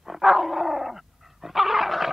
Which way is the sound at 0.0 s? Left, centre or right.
Centre.